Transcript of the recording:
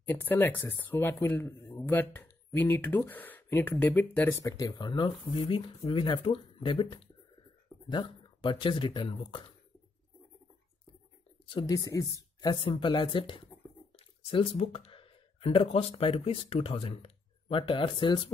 It's an excess. So what we need to do, we need to debit the respective account. Now we will have to debit the purchase return book. So this is as simple as it. Sales book under cost by rupees 2000. What are sales book?